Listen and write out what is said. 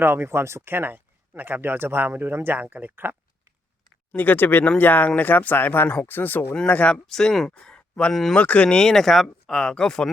เรามีความสุขแค่ไหนนะครับ เดี๋ยวจะพามาดูน้ำยางกันเลยครับ นี่ก็จะเป็นน้ำยางนะครับ สายพันธุ์600นะครับ ซึ่งวันเมื่อคืนนี้นะครับก็ฝน